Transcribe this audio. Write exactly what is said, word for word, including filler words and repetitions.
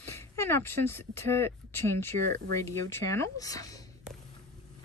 And options to change your radio channels.